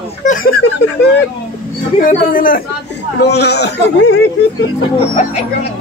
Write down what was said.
Ito na.